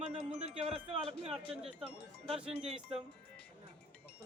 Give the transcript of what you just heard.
ముందరికి ఎవరు వస్తే వాళ్ళకి మేము అర్చన చేస్తాం, దర్శనం చేయిస్తాం.